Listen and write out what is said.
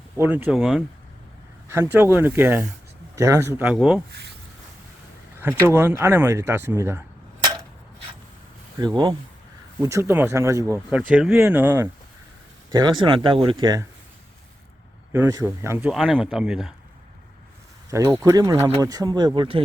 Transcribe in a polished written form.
오른쪽은 한쪽은 이렇게 대각선 따고 한쪽은 안에만 이렇게 땄습니다. 그리고 우측도 마찬가지고, 그리고 제일 위에는 대각선 안 따고 이렇게 이런 식으로 양쪽 안에만 땁니다. 자, 요 그림을 한번 첨부해 볼 테니.